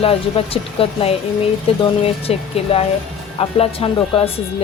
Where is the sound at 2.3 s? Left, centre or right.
Left.